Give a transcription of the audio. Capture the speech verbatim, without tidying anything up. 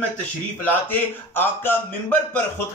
में तशरीफ लाते, आका मिंबर पर।